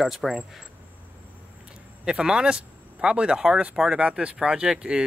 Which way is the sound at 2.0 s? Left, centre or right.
Centre.